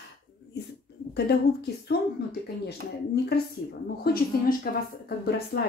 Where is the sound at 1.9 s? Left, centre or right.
Left.